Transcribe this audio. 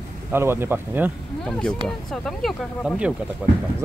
Ale ładnie pachnie, nie? Ta mgiełka. Co, ta mgiełka chyba Ta mgiełka tak ładnie pachnie.